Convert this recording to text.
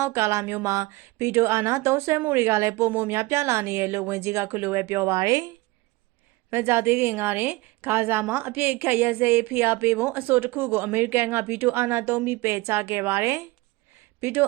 ကာလမျိုးမှာ ဗီတိုအာဏာသုံးစွဲမှုတွေကလည်း ပိုမိုများပြားလာနေတယ်လို့ ဝန်ကြီးက ခုလိုပဲပြောပါတယ်။ မကြာသေးခင်ကတင် ဂါဇာမှာ အပစ်အခတ်ရပ်စဲရေးဖိအားပေးဖို့ အဆိုတစ်ခုကို အမေရိကန်က ဗီတိုအာဏာသုံးပြီး ပယ်ချခဲ့ပါတယ်။ ဗီတို